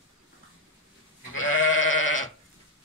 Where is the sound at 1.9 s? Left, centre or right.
Left.